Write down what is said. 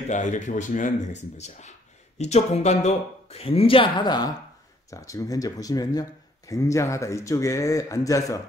이렇게 보시면 되겠습니다. 자, 이쪽 공간도 굉장하다. 자, 지금 현재 보시면요, 굉장하다. 이쪽에 앉아서.